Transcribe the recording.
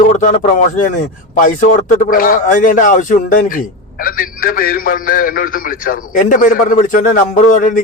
കൊടുത്താണ് പ്രൊമോഷൻ ചെയ്യുന്നത്. പൈസ കൊടുത്തിട്ട് അതിന്റെ ആവശ്യമുണ്ട് എനിക്ക്. എടാ, നിന്റെ പേരും പറഞ്ഞ് എന്നെ ഒരുത്തൻ വിളിച്ചായിരുന്നു. എന്റെ പേര് പറഞ്ഞ് വിളിച്ചോന്റെ നമ്പർ.